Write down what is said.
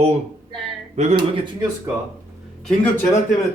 어우, 네. 왜 그래? 왜 이렇게 튕겼을까? 긴급 재난 때문에.